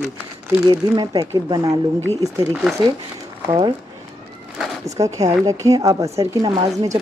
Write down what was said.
तो ये भी मैं पैकेट बना लूँगी इस तरीके से। और इसका ख्याल रखें, आप असर की नमाज़ में जब।